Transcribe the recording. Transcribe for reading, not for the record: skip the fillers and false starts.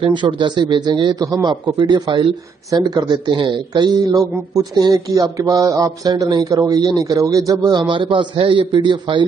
Screenshot जैसे ही भेजेंगे तो हम आपको PDF file send कर देते हैं। कई लोग पूछते हैं कि आपके पास आप सेंड नहीं करोगे, ये नहीं करोगे। जब हमारे पास है ये PDF file.